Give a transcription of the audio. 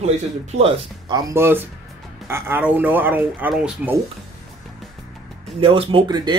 PlayStation Plus. I don't know. I don't smoke. Never smoking a day.